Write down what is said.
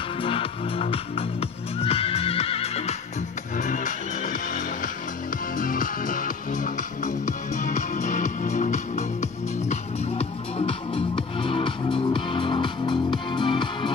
(no speech)